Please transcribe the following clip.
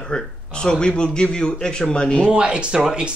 Hurt. So we will give you extra money. More extra.